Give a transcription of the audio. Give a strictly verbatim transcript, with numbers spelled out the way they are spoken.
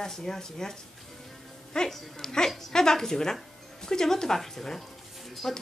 よしよしよし。はいはいはい、バックしてごらん。くーちゃんもっとバックしてごらん。もっと。